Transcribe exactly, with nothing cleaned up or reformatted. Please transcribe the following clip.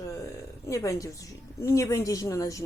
Nie będzie, nie będzie zimno na zimno.